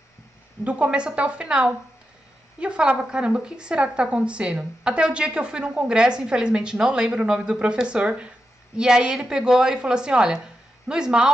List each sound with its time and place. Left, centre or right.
0.7 s a woman's voice: centre